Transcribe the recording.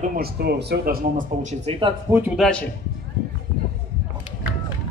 Думаю, что все должно у нас получиться. Итак, в путь, удачи!